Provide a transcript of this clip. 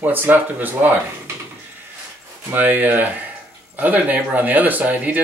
What's left of his log. My other neighbor on the other side, he